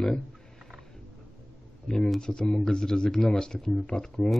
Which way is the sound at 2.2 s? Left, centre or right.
Centre.